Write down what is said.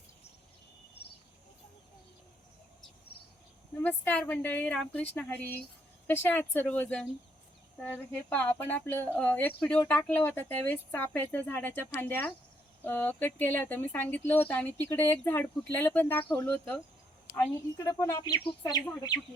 नमस्कार मंडळी, रामकृष्ण हरी. कसे आहात सर्वजण? तर हे पहा, आपण आपलं एक व्हिडिओ टाकला होता, त्यावेळेस चाफ्याच्या झाडाच्या फांद्या कट केल्या होत्या, मी सांगितलं होतं. आणि तिकडे एक झाड फुटलेलं पण दाखवलं होतं आणि इकडे पण आपले खूप सारे झाडं फुटले.